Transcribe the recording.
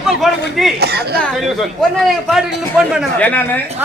கோழி குஞ்சு. அதான். தெரியும் சொல்லு. ஒரு நாள் எங்க பாட்டி போன் பண்ணாங்க. என்னன்னு?